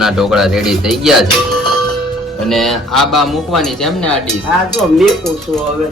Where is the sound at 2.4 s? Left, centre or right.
Centre.